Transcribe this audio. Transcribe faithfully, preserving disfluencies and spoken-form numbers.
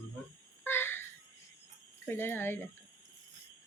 কইলা আড়াই লাখ টাকা।